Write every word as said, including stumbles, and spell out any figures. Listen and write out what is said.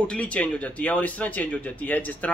Totally change हो जाती है और इस तरह चेंज हो जाती है जिस तरह।